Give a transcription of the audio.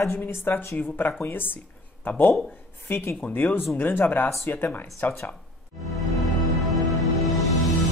Administrativo para conhecer, tá bom? Fiquem com Deus, um grande abraço e até mais. Tchau, tchau.